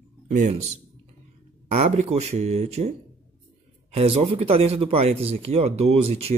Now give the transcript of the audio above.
Menos. Abre colchete. Resolve o que está dentro do parênteses aqui, ó. 12 tira